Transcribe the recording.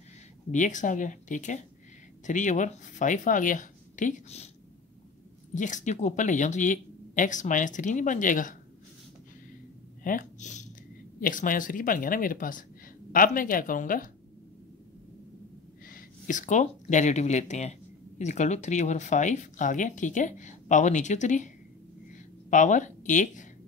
dx आ गया, ठीक है। 3 ओवर 5 आ गया, ठीक। ये एक्स क्यूब को ऊपर ले जाऊँ तो ये x minus 3 नहीं बन जाएगा, है? X minus 3 बन गया ना मेरे पास। अब मैं क्या करूँगा, इसको डेरिवेटिव लेते हैं, is equal to 3 over 5 आ गया, ठीक है। पावर नीचे उतरी, पावर एक।